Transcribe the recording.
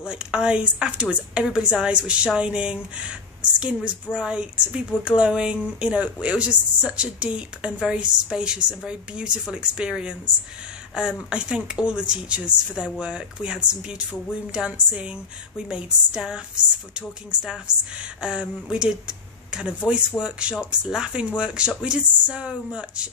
Like eyes, afterwards, everybody's eyes were shining, skin was bright, people were glowing, you know, it was just such a deep and very spacious and very beautiful experience. I thank all the teachers for their work. We had some beautiful womb dancing, we made staffs for talking staffs, we did kind of voice workshops, laughing workshop, we did so much.